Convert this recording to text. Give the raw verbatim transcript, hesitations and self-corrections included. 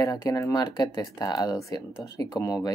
Pero aquí en el market está a doscientos y como veis.